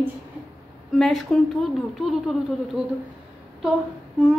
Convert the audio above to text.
Mexe com tudo, tudo, tudo, tudo, tudo. Tô